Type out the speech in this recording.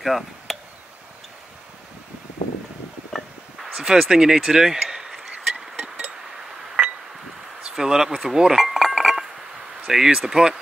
Up. So the first thing you need to do is fill it up with the water. So you use the pot.